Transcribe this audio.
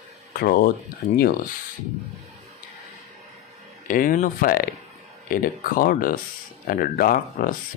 Cloud News. In fact, in the coldest and the darkest